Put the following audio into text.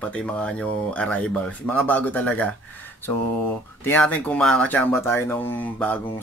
Pati mga new arrivals. Mga bago talaga. So, tingnan natin kung makakachamba tayo ng bagong